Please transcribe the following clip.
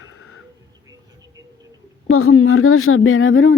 Bakın arkadaşlar, beraber.